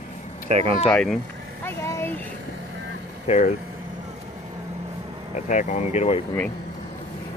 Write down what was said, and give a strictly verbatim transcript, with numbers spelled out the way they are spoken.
Attack on Titan. Hi guys. Tara's Attack on Get Away From Me.